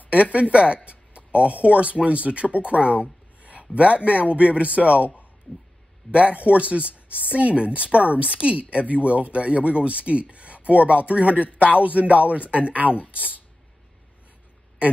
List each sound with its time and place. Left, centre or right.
0.1 s speech: right
2.5 s a sound: right
3.7 s speech: right